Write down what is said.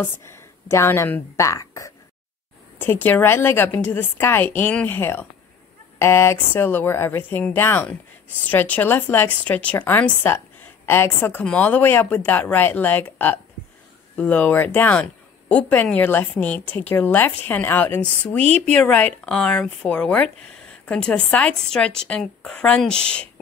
Down and back. Take your right leg up into the sky. Inhale. Exhale, lower everything down. Stretch your left leg, stretch your arms up. Exhale, come all the way up with that right leg up. Lower down. Open your left knee. Take your left hand out and sweep your right arm forward. Come to a side stretch and crunch.